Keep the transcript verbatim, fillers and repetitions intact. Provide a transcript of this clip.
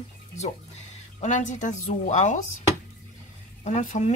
So. Und dann sieht das so aus. Und dann vermische